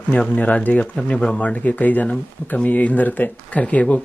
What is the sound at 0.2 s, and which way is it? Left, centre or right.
Speech, left.